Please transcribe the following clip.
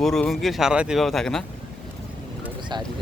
গরু কি সারা রাত এভাবে থাকে না? গরু।